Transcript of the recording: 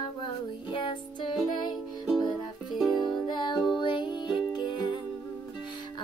Yesterday, but I feel that way again.